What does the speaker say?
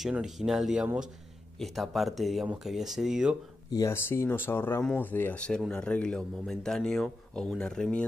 Original, digamos, esta parte, digamos, que había cedido, y así nos ahorramos de hacer un arreglo momentáneo o una remienda.